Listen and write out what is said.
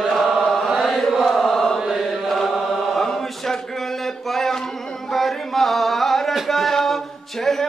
हम शक्ल पैगंबर मार गया 6।